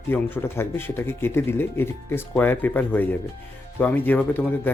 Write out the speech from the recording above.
অংশটা থাকবে সেটাকে কেটে দিলে এটি একটা স্কোয়ার পেপার হয়ে যাবে। তো আমি যেভাবে তোমাদের